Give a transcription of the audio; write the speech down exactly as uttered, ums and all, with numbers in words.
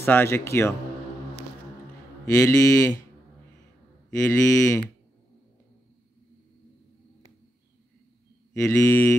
Mensagem aqui, ó. Ele ele ele.